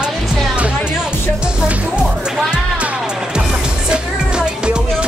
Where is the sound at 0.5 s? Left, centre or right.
Centre.